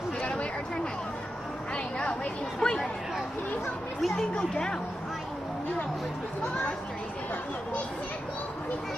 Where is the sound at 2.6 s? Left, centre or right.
Centre.